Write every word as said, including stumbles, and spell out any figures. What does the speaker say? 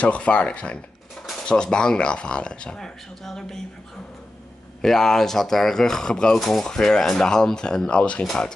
Zo gevaarlijk zijn. Zoals behang eraf halen en zo. Maar ze had wel haar been verbrand. Ja, ze had haar rug gebroken ongeveer en de hand en alles ging fout.